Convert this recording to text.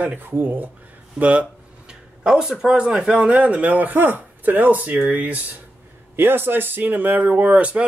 Kind of cool. But I was surprised when I found that in the mail. Like, huh, it's an L series. Yes, I've seen them everywhere, especially.